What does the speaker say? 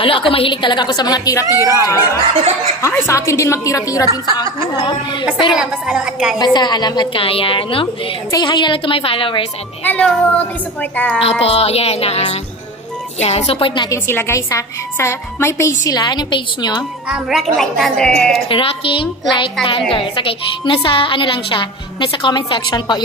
Alo, ako mahilig talaga ako sa mga tira-tira. Ay, sa akin din magtira-tira din sa akin. Oh. Basta alam at kaya. Basta alam at kaya, no? Say hi na lang to my followers. Ate. Hello, please support us. Opo, yan. Yan, support natin sila guys ha. Sa may page sila. Anong page nyo? Rocking Like Thunder. Rocking Like Thunder. Okay, nasa ano lang siya, nasa comment section po.